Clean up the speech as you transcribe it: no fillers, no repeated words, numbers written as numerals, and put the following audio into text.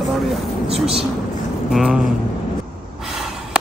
Mamma mia, juicy.